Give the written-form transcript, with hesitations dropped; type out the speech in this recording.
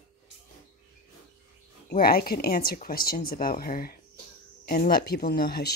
where I could answer questions about her and let people know how she